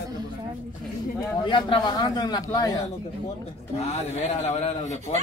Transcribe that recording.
Todavía trabajando en la playa. Ah, de veras, a la hora de los deportes.